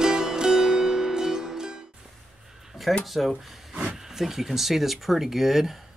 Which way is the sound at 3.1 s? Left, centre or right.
Centre.